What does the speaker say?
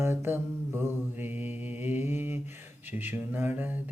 ತಂಬೂರಿ, Shishunala.